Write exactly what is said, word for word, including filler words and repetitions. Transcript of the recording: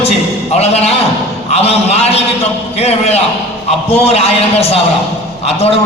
அவ்வளவுதானா? அவன் மாடிக்கு கீழே விழலாம். அப்போ ஒரு ஆயிரம் பேர் சாப்பிடான். அதோட.